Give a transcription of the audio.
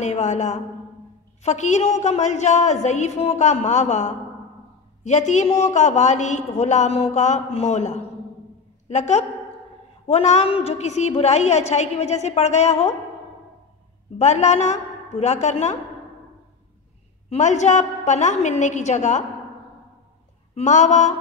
वाला, फ़कीरों का मलजा, ज़ईफ़ों का मावा, यतीमों का वाली, ग़ुलामों का मौला। लक़ब वो नाम जो किसी बुराई या अच्छाई की वजह से पड़ गया हो। बरलाना पूरा करना। मलजा पनाह मिलने की जगह। मावा।